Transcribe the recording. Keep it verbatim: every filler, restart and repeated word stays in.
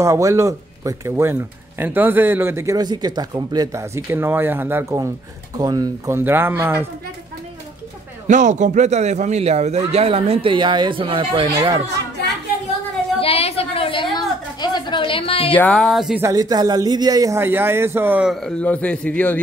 Abuelos, pues qué bueno. Entonces, lo que te quiero decir es que estás completa, así que no vayas a andar con, con, con dramas. Está completa, está medio loquita, pero... No, completa de familia, ya de la mente ya eso no se puede negar. Ya que Dios no le dio ya ese problema, ese problema es... Ya si saliste a la lidia, hija, ya eso lo decidió Dios.